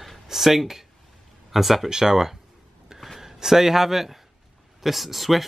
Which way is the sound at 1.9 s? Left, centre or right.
Centre.